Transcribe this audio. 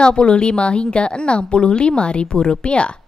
35 hingga 65 ribu rupiah.